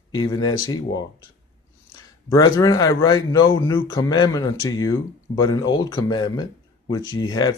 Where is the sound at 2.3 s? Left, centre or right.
Centre.